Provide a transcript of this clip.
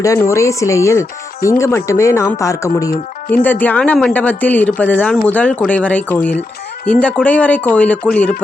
ஒரே சிலையில் இங்கு மட்டுமே நாம் பார்க்க முடியும். இந்த தியான மண்டபத்தில் இருப்பதுதான் முதல் குடைவரை கோயில். இந்த குடைவரை கோயிலுக்குள்.